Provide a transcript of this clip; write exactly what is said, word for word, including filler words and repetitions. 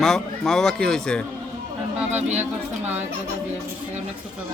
মা মা বাবা কি হয়েছে? কারণ বাবা বিয়ে করছে, মা এক জায়গায় বিয়ে করছে, অনেক ছোটবেলা।